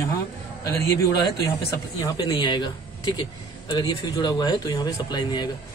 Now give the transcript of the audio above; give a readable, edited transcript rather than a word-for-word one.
यहाँ अगर ये भी उड़ा है तो यहाँ पे नहीं आएगा, ठीक है। अगर ये फ्यूज उड़ा हुआ है तो यहाँ पे सप्लाई नहीं आएगा।